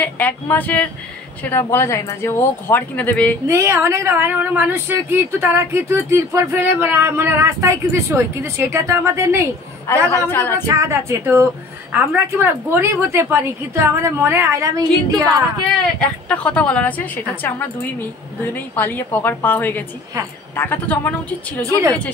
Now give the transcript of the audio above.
এক মাসের সেটা বলা যায় না যে ও ঘর কিনে দেবে। নেই, অনেক অনেক মানুষের কিন্তু তারা কিন্তু তিরপল ফেলে মানে রাস্তায় কিন্তু শোয়, কিন্তু সেটা তো আমাদের নেই। আমাদের ছাদ আছে। তো আমরা কি বলে গরিব হতে পারি, কিন্তু আমাদের মনে I love কিন্তু বাবাকে একটা কথা বলার আছে, সেটা হচ্ছে আমরা দুই মেয়ে দুজনেই পালিয়ে পকার পা হয়ে গেছি। হ্যাঁ, টাকা তো জমানো উচিত ছিল, জমিয়েছে।